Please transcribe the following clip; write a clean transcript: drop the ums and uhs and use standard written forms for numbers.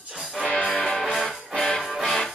(no speech)